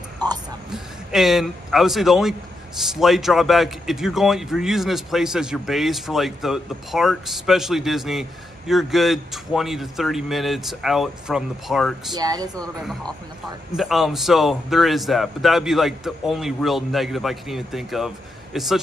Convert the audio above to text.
Awesome. And I would say the only slight drawback, if you're using this place as your base for like the parks, especially Disney, you're a good 20 to 30 minutes out from the parks. Yeah, it is a little bit of a haul from the parks. So there is that, but that'd be like the only real negative I can even think of. It's such